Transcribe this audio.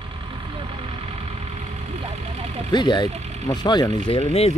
Figyelj, most nagyon izé, nézd.